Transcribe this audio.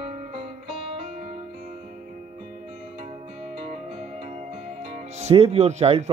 Save your child.